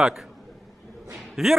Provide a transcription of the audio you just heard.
Так. Вверх.